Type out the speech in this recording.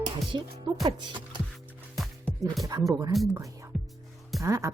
다시 똑같이 이렇게 반복을 하는 거예요. 그러니까.